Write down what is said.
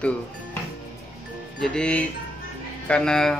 Tuh. Jadi karena